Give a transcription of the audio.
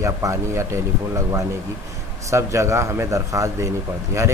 या पानी या टेलीफोन लगवाने की, सब जगह हमें दरख्वास्त देनी पड़ती है। हर।